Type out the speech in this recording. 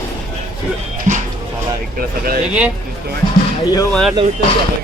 चला, इकडं सगळं. अय्यो, मला वाटलं उचलते.